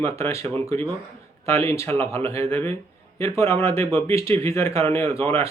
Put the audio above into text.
মাত্রায় সেবন করিব, তাহলে ইনশাল্লাহ ভালো হয়ে যাবে। এরপর আমরা দেখব বৃষ্টি ভিজার কারণে জ্বর।